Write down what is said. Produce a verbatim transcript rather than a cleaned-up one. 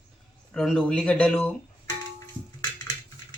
రెండు ఉల్లిగడ్డలు.